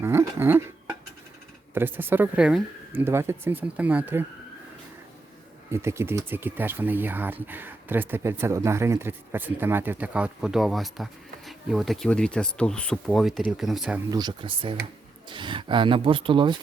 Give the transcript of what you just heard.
А? 340 гривень, 27 сантиметрів. І такі, дивіться, які теж вони є гарні. 351 гривня, 35 сантиметрів, така от подовгаста. І отакі, от, дивіться, стол супові тарілки, ну все дуже красиве. Набор столовий.